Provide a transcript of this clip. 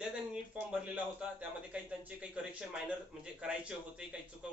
त्यांनी नीट फॉर्म भरलेला होता, त्यामध्ये काही त्यांचे काही करेक्शन मायनर म्हणजे करायचे होते, काही चुका.